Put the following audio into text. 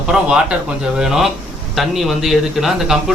அப்புறம் வாட்டர் கொஞ்சம் வேணும். தண்ணி வந்து எதுக்குன்னா இந்த கம்ப்யூட்டர்.